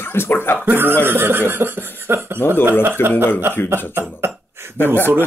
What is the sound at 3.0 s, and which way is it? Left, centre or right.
Speech, left.